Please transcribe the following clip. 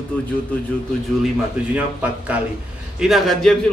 7775, tujuhnya 4 kali. Ini Agan James.